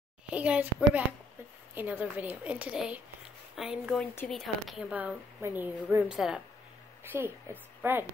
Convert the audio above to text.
Hey guys, we're back with another video, and today I'm going to be talking about my new room setup. See, it's red.